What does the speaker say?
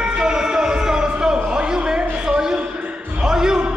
Let's go, let's go, let's go, let's go. All you, man. It's all you. All you.